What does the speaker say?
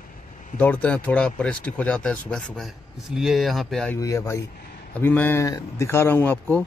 दौड़ते हैं, थोड़ा प्रेस्टिक हो जाता है सुबह सुबह, इसलिए यहाँ पे आई हुई है भाई। अभी मैं दिखा रहा हूँ आपको।